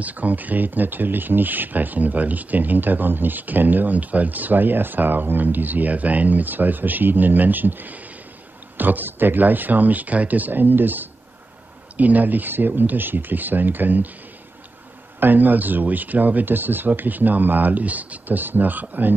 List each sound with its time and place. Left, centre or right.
0.0 s speech: right
15.1 s speech: right